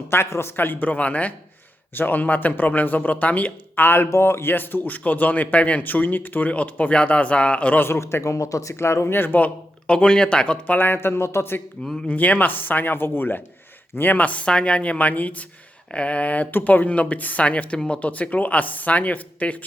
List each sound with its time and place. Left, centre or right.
0.1 s speech: left
0.5 s a man's voice: left
0.9 s speech: left
2.0 s a man's voice: left
3.8 s speech: left
4.1 s speech: left
4.5 s a man's voice: left
7.9 s speech: left
9.0 s speech: left
9.4 s speech: centre
10.9 s speech: left
12.0 s a man's voice: left